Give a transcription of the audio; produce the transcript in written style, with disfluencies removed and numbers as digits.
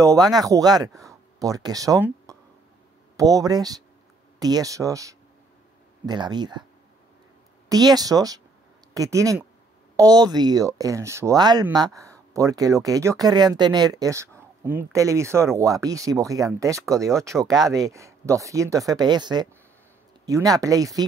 Lo van a jugar porque son pobres tiesos de la vida. Tiesos que tienen odio en su alma porque lo que ellos querrían tener es un televisor guapísimo, gigantesco, de 8K, de 200 FPS y una Play 5.